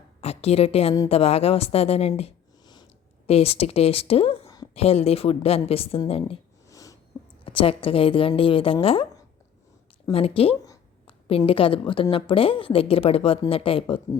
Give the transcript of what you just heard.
అక్కీ రొట్టి ఎంత బాగా వస్తుందోనండి. టేస్ట్కి taste, healthy food అనిపిస్తుందండి. చక్కగా ఇదిగోండి ఈ విధంగా మనకి పిండి కదుపుతున్నప్పుడే దగ్గర పడిపోతున్నట్టు అయిపోతుంది.